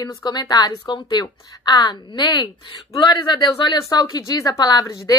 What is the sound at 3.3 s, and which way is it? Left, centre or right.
Speech, left.